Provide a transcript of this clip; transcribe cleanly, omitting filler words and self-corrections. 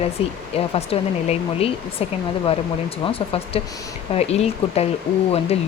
First வந்து நிலைமொழி, second வந்து வருமொழின்னு சொல்லுவோம். ஸோ ஃபஸ்ட்டு இல் குட்டல் ஊ வந்து.